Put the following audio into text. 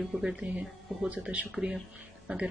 को करते हैं। बहुत ज़्यादा शुक्रिया। अगर।